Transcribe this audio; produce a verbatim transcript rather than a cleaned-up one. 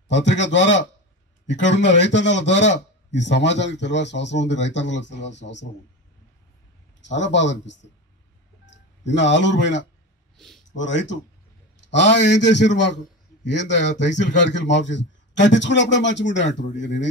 పత్రిక ద్వారా, ఇక్కడున్న రైతన్నల ద్వారా ఈ సమాజానికి తెలవాల్సిన అవసరం ఉంది, రైతన్నలకు తెలవాల్సిన అవసరం ఉంది. చాలా బాధ అనిపిస్తుంది. నిన్న ఆలూరు పోయినా ఓ రైతు, ఆ ఏం చేసారు మాకు, ఏందా తహసీల్ కాడికి మాకు చేసి కట్టించుకున్నప్పుడే మంచిగా ఉండే అంటున్నాడు. ఇక నేనేం.